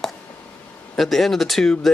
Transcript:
At the end of the tube